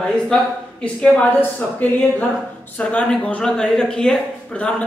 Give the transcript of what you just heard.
तक। इसके बाद सबके लिए घर सरकार ने घोषणा कर रखी है। प्रधानमंत्री।